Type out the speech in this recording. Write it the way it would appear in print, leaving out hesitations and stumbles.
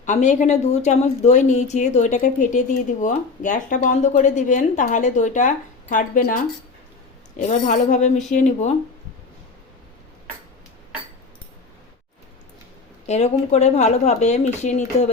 আমি এখানে 2 চামচ দই নিয়েছি, দইটাকে ফেটে দিয়ে দিব। গ্যাসটা বন্ধ করে দিবেন, তাহলে দইটা ফাটবে না। এবার ভালোভাবে মিশিয়ে নিব। এরকম করে ভালোভাবে মিশিয়ে নিতে হবে।